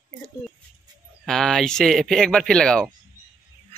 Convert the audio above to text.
हाँ, इसे फिर एक बार फिर लगाओ।